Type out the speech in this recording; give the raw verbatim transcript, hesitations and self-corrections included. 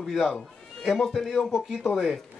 Olvidado. Hemos tenido un poquito de,